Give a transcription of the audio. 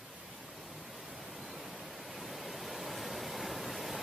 (no speech)